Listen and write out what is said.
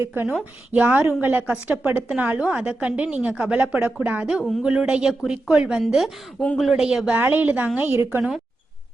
இருக்கணும். யார் உங்களை கஷ்டப்படுத்தினாலும் அதை கண்டு நீங்கள் கவலைப்படக்கூடாது. உங்களுடைய குறிக்கோள் வந்து உங்களுடைய வேலையில தாங்க இருக்கணும்.